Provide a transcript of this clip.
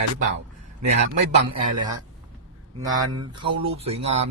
ร์หรือเปล่าเนี่ยฮะไม่บังแอร์เลยฮะ งานเข้ารูปสวยงาม